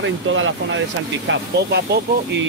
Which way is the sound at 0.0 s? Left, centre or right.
Right.